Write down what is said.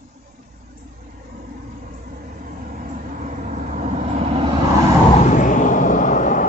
(no speech)